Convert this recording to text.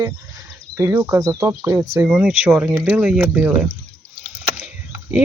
Пилюка затопкується, і вони чорні, біле є біле. І